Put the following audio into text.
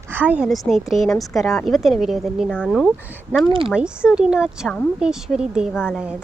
Hi hello ಸ್ನೇಹಿತರೆ, ನಮಸ್ಕಾರ. ಇವತ್ತಿನ ವಿಡಿಯೋದಲ್ಲಿ ನಾನು ನಮ್ಮ ಮೈಸೂರಿನ ಚಾಮುಂಡೇಶ್ವರಿ ದೇವಾಲಯದ.